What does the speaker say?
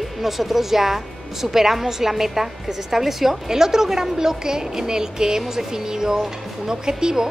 Nosotros ya superamos la meta que se estableció. El otro gran bloque en el que hemos definido un objetivo.